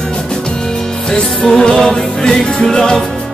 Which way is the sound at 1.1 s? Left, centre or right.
Left.